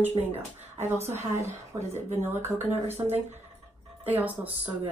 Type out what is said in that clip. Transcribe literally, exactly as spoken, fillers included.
Mango. I've also had, what is it, vanilla coconut or something? They all smell so good.